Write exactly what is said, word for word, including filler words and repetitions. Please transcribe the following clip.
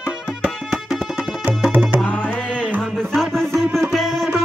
आए हम सब शिव के।